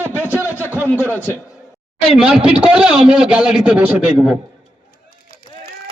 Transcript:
বেছে বেছে খুন করেছে। এই মারপিট করবে, আমরা গ্যালারিতে বসে দেখব।